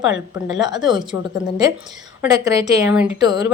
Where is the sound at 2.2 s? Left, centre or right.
Centre.